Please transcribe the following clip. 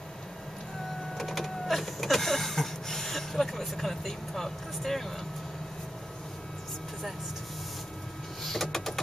I feel like I'm at some kind of theme park. Look at the steering wheel. It's possessed.